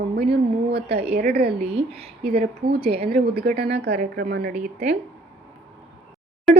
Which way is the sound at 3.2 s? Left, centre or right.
Right.